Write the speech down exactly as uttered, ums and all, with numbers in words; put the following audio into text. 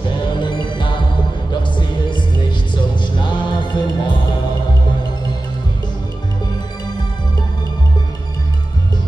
Sternenklar, doch sie ist nicht zum Schlafen da.